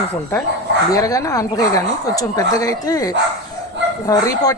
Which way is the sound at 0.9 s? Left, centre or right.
Centre.